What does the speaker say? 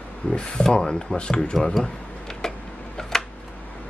Let me find my screwdriver.